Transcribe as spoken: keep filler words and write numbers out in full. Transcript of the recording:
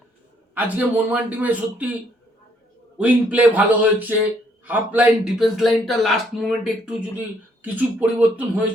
আজকে মোহনবাগান টিমে সত্যি উইং প্লে ভালো হয়েছে, half line, defence লাইনটা লাস্ট মোমেন্টে একটু যদি কিছু পরিবর্তন হয়েছে।